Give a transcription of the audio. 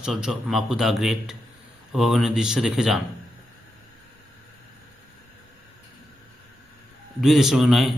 আশ্চর্য মাকু the great অভাবনীয় দৃশ্য দেখে যান। 2.9।